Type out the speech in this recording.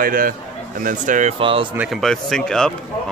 And then Stereophiles, and they can both sync up.